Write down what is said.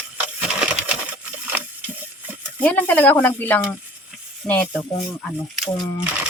Ngayon lang talaga ako nagbilang neto kung ano, kung